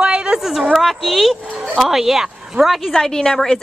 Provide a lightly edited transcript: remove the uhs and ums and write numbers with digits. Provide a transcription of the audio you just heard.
This is Rocky. Oh yeah. Rocky's ID number is